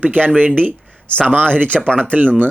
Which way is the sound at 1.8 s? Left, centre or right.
Left.